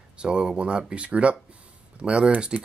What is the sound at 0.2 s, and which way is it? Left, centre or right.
Speech, centre.